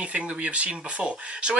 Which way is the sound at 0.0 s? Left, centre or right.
Right.